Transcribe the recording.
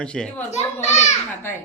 છે. વરઘોડો ગયો બેટી માતાએ.